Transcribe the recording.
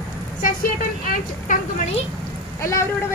ശശിയേട്ടൻ and Thankamani എല്ലാവരും ഇവിടെ.